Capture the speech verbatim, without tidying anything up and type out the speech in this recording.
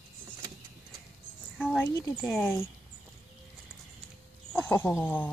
How are you today? Oh.